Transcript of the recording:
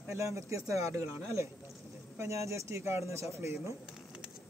എല്ലാം വ്യത്യസ്ത കാർഡുകളാണ് അല്ലേ? അപ്പം ഞാൻ ജസ്റ്റ് ഈ കാർഡ് ഷഫിൾ ചെയ്യുന്നു.